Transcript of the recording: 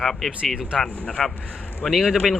ครับ FC ทุกท่านนะครับ วันนี้ก็จะเป็น